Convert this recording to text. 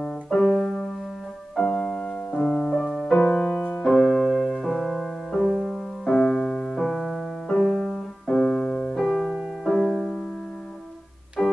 (no speech)